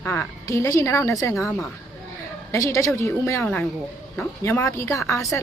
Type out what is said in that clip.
ဒီလက်ရှိ2025မှာလက်ရှိတပ်ချုပ်ကြီးဦးမင်းအောင်လှိုင်ကိုနော်မြန်မာပြည်ကအာဆက်